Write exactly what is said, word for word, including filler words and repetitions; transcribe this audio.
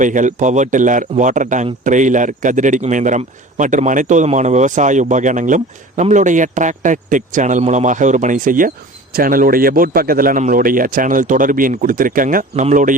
Power tiller, water tank, trailer, கதிரடிக்கும் இயந்திரம் மற்றும் அனைத்து விதமான விவசாய உபகரணங்களும் நம்மளுடைய tractor tech channel மூலமாக விற்பனை செய்ய சேனலுடைய போர்ட் பக்கத்தில் நம்மளுடைய சேனல் தொடர்பு எண் கொடுத்துருக்காங்க. நம்மளுடைய.